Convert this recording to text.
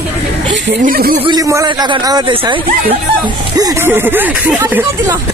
गुगुली मलाई लगाउन आउँदैछ है।